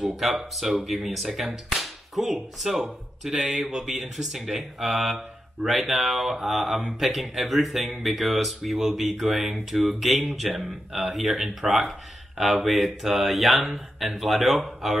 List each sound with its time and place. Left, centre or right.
0.0 s speech: centre